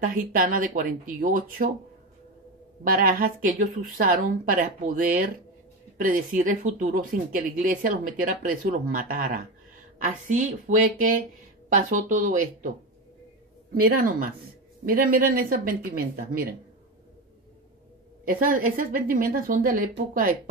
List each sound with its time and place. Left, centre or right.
0.0 s speech: right
2.8 s speech: right
13.8 s speech: right
18.2 s speech: right